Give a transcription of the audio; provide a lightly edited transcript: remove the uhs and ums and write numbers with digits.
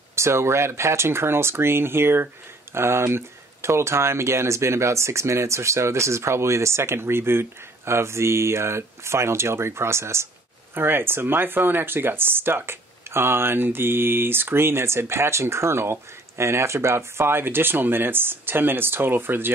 So we're at a patching kernel screen here. Total time, again, has been about 6 minutes or so. This is probably the second reboot of the final jailbreak process. Alright, so my phone actually got stuck on the screen that said patching kernel, and after about 5 additional minutes, 10 minutes total for the